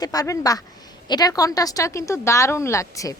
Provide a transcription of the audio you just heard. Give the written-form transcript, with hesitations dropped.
পারবেন। বাহ, এটার কন্ট্রাস্টটা কিন্তু দারুণ লাগছে।